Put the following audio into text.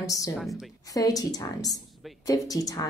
Soon, 30 times, 50 times.